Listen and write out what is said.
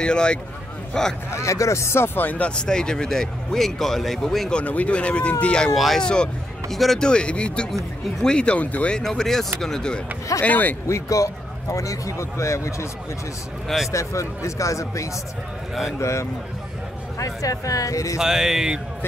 You're like, fuck, I gotta suffer in that stage every day. We ain't got a label, we ain't got no, we're doing everything DIY, so you gotta do it. If we don't do it, nobody else is gonna do it. Anyway, we got our new keyboard player, which is Stefan. This guy's a beast. And Hi, Stefan. It is. Hi.